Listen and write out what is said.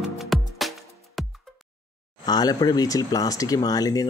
ആലപ്പുഴ ബീച്ചിൽ പ്ലാസ്റ്റിക് മാലിന്യങ്ങൾ.